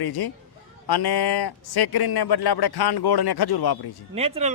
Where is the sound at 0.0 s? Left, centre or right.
Left.